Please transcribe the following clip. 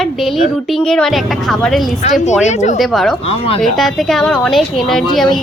Daily রুটিনের মানে একটা খাবারের লিস্টে পড়ে বলতে পারো। তো এটা থেকে আমার অনেক এনার্জি আমি।